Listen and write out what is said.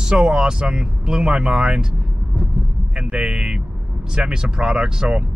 So awesome, blew my mind, and they sent me some products, so